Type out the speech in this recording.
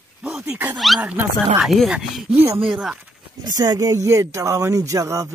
बहुत ही खतरनाक नजारा है ये मेरा। फिर से आ गया ये डरावनी जगह पे।